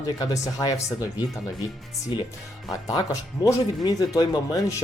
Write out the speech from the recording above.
Яка досягає все нові та нові цілі. А також можу відмітити той момент, що